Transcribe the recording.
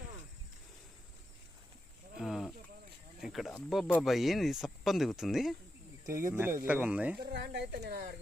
ఇక్కడ అబ్బబ్బబ్బా ఏంది సప్పని దిగుతుంది, మెత్తగా ఉంది.